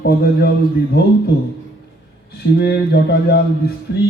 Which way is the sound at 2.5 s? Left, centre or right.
Left.